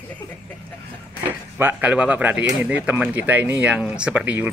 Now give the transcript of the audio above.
Pak, kalau Bapak perhatiin ini teman kita ini yang seperti Yul.